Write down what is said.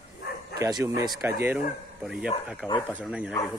Que hace un mes cayeron, por ahí ya acabó de pasar una señora que dijo